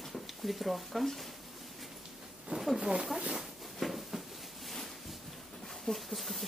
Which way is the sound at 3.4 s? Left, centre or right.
Centre.